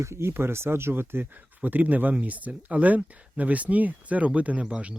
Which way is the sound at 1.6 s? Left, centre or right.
Right.